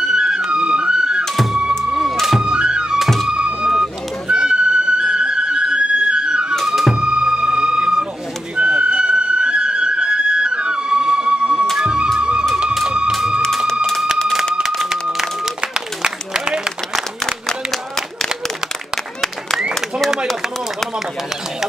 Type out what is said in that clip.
そのままいろ、そのまま、そのまま。